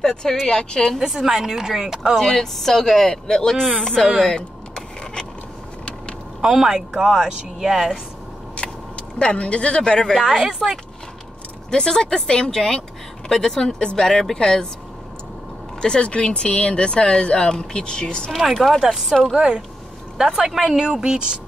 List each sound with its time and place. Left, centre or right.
0.0 s speech: centre
0.9 s a woman's voice: centre
2.1 s speech: centre
4.2 s a sound: centre
6.4 s a woman's voice: centre
8.5 s speech: left
10.1 s a woman's voice: centre
11.7 s speech: centre
15.8 s speech: left
18.5 s speech: centre
18.8 s a woman's voice: centre
20.2 s a woman's voice: centre